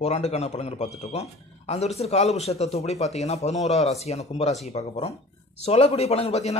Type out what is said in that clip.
ஓராண்டுக்கான பலன்கள் பார்த்துட்டு இருக்கோம். அந்த வருஷத்தில் காலபுருஷ தத்துவப்படி பார்த்தீங்கன்னா 11ஆவது ராசியான கும்பராசிக்கு பார்க்க போகிறோம். சொல்லக்கூடிய பலன்கள் பார்த்தீங்கன்னா